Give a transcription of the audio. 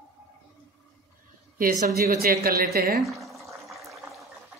ये सब्जी को चेक कर लेते हैं।